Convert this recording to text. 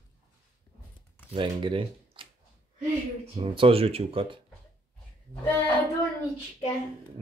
Węgry. Rzucił. Co rzucił kot? Doniczkę.